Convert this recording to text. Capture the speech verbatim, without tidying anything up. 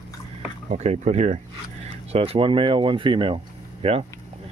Okay, put here. So that's one male, one female. Yeah?